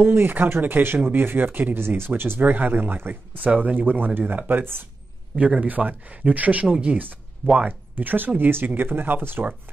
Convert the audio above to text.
Only contraindication would be if you have kidney disease, which is very highly unlikely. So then you wouldn't want to do that, but you're going to be fine. Nutritional yeast. Why? Nutritional yeast you can get from the health food store.